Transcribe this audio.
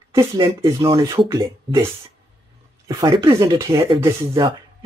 This length is known as hook length. This. If I represent it here, if this is the